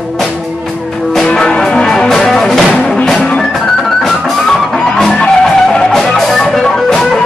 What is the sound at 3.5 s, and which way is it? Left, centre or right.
Music, centre.